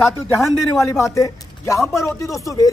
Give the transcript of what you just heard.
साथियों ध्यान देने वाली बात है, यहाँ पर होती है दोस्तों।